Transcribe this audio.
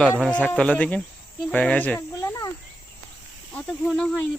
ধনে শাক তোলা দেখি হয়ে গেছে। শাকগুলো না অত ঘন হয়নি।